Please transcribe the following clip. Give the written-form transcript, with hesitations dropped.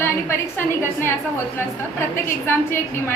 आणि परीक्षा निघत नाही असं होत नसतं. प्रत्येक एक्झामची एक डिमांड.